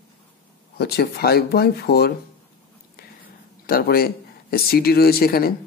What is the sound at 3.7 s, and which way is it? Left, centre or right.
Speech, left.